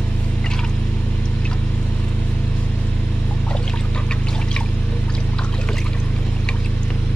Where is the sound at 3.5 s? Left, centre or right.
Left.